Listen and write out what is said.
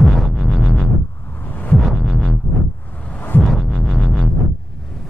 (no speech)